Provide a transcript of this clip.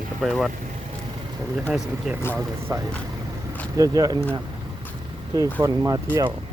จะไปวัด ผมจะให้สังเกตมอเตอร์ไซค์ เยอะๆนี่ครับ คือคนมาเที่ยว